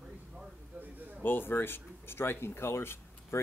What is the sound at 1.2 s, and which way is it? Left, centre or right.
Speech, left.